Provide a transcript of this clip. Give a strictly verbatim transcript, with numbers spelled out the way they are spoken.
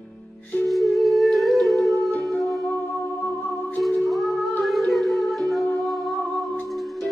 Stille Nacht, heilige Nacht.